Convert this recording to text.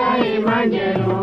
Manyeru.